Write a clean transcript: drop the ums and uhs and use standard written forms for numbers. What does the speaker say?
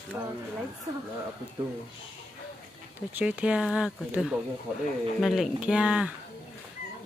Tôi chơi theo của tôi mà lệnh theo.